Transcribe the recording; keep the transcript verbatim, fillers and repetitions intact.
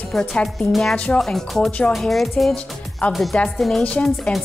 To protect the natural and cultural heritage of the destinations and